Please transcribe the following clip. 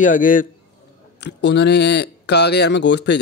आगे उन्होंने कहा कि यार मैं गोश्त भेज।